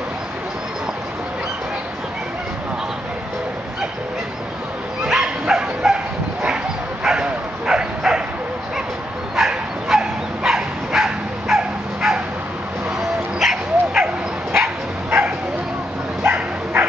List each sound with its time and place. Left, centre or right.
5.0 s dog: centre
6.4 s bow-wow: centre
9.3 s bow-wow: centre
13.4 s dog: centre
15.0 s bow-wow: right